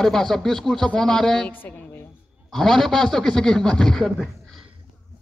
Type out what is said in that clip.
पास अब भी स्कूल से फोन आ रहे हैं, एक सेकंड भैया। हमारे पास तो किसी की हिम्मत नहीं करते।